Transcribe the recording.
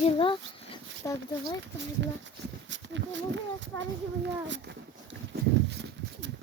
Діла. Так, давайте, будь ласка. Ну, може, я спереді боялась.